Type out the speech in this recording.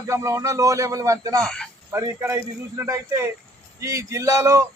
ఉన్న లో లెవెల్ వంతెన. మరి ఇక్కడ ఇది చూసినట్టయితే ఈ జిల్లాలో.